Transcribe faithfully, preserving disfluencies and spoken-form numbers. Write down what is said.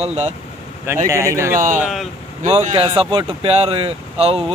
ಮೋಕೆ ಸಪೋರ್ಟ್ ಪ್ಯಾರ್ ಅವು.